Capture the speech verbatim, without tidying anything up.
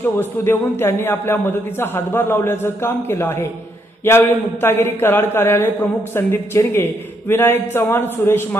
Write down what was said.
वस्तू देऊन त्यांनी आपल्या मदतीचा हातभार लावल्याचं काम केलं आहे. यावेळी मुक्तागिरी कराड कार्यालय प्रमुख संदीप चेनगे, विनायक चव्हाण, सुरेश.